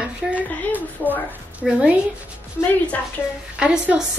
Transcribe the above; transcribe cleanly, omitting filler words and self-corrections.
After? I think before. Really? Maybe it's after. I just feel so